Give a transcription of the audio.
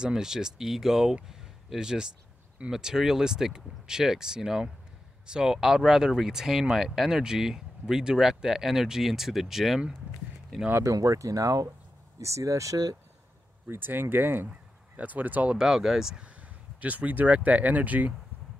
It's just ego. It's just materialistic chicks, you know? So I'd rather retain my energy, redirect that energy into the gym. You know, I've been working out. You see that shit? Retain gain. That's what it's all about, guys. Just redirect that energy.